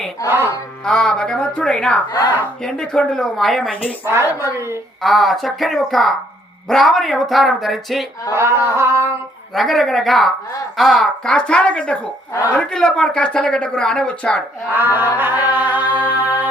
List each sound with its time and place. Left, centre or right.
0.3 s carnatic music: right
0.9 s speech: centre
4.0 s singing: right
5.0 s speech: centre
8.3 s singing: right
9.6 s speech: centre
14.7 s carnatic music: right